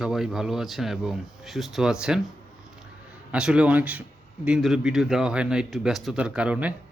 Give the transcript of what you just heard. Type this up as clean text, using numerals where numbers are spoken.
সবাই ভালো আছেন এবং সুস্থ আছেন। আসলে অনেক দিন ধরে ভিডিও দেওয়া হয় না একটু ব্যস্ততার কারণে।